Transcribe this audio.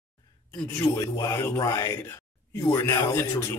Enjoy the wild ride. You are now entering.